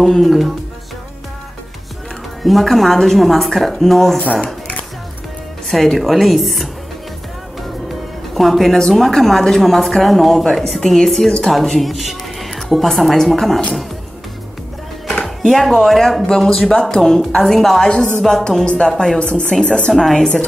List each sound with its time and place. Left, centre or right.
0.0 s speech: centre
2.4 s speech: centre
5.7 s speech: centre
8.4 s a woman's voice: centre
15.0 s a woman's voice: centre
20.0 s a woman's voice: centre